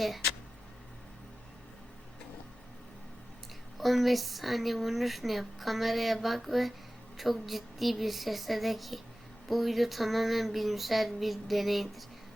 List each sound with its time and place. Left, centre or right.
3.8 s speech: centre